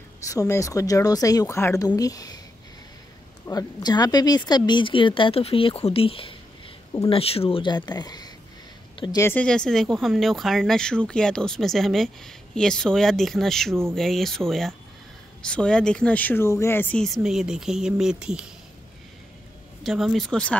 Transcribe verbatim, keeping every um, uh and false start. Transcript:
सो मैं इसको जड़ों से ही उखाड़ दूँगी और जहाँ पे भी इसका बीज गिरता है तो फिर ये खुद ही उगना शुरू हो जाता है। तो जैसे जैसे देखो हमने उखाड़ना शुरू किया तो उसमें से हमें ये सोया दिखना शुरू हो गया, ये सोया सोया दिखना शुरू हो गया। ऐसी इसमें ये देखें ये मेथी, जब हम इसको साफ।